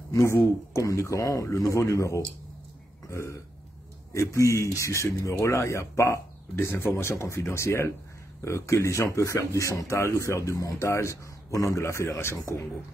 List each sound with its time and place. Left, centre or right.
0.1 s speech: left